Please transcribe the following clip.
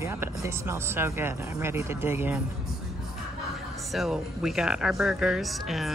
Yeah, but they smell so good. I'm ready to dig in. So we got our burgers and